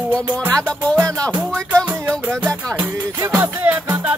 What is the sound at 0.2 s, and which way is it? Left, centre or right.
Music, right.